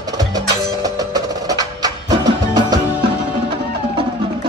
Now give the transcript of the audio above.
(no speech)